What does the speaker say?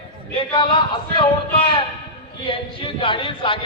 एकाला असे ओढताय की यांची गाडी जागे.